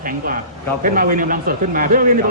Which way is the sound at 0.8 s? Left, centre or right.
Right.